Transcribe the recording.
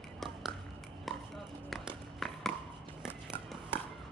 0, 7, 1.